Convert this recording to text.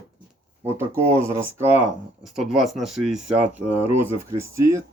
Отакого зразка 120 на 60 рози в хресті.